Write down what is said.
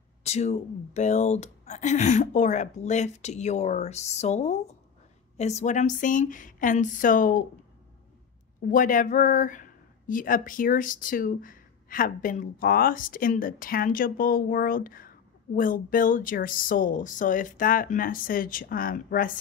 To build or uplift your soul is what I'm seeing. And so whatever appears to have been lost in the tangible world will build your soul. So if that message resonates.